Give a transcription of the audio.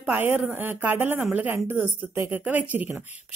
കടല നമ്മൾ 2 ദിവസത്തേക്കൊക്കെ വെച്ചിരിക്കണം.